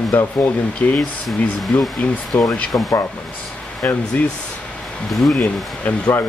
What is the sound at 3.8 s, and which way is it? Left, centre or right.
Speech, left.